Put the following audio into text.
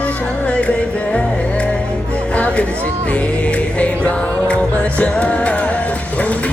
ฉันเลย baby I'm gonna ที่นี่ให้เรามาเจอ